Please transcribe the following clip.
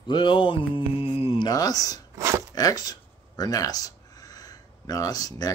Lil Nas X or Nas? Nas,